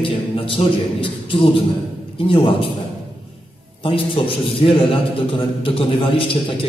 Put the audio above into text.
Na co dzień jest trudne i niełatwe. Państwo przez wiele lat dokonywaliście takiego.